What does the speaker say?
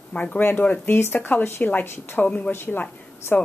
My granddaughter, these the colors she liked. She told me what she liked. So